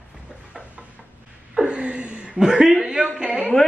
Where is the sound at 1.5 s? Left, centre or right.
Right.